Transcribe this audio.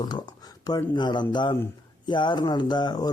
சொல்கிறோம். இப்போ நடந்தான். யார் நடந்தா? ஒரு